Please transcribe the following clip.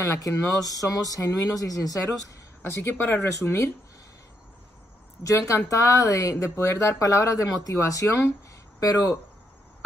En la que no somos genuinos y sinceros. Así que para resumir, yo encantada de poder dar palabras de motivación, pero